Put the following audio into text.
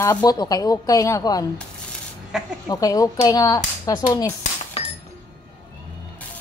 Abot okay-okay nga kuan. Okay-okay nga kasunis.